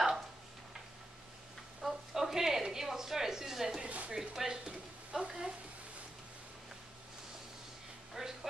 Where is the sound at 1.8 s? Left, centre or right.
Centre.